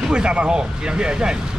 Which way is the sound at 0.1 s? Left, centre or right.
Right.